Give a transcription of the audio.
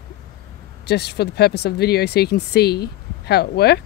Just for the purpose of the video so you can see how it works.